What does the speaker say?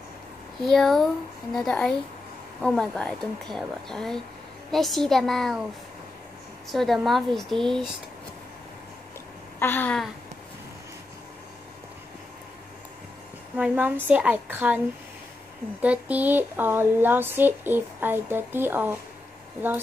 Here, another eye. Oh my god, I don't care about the eye. Let's see the mouth. So the mouth is this. Ah. My mom said I can't dirty it or lost it if I dirty or lost.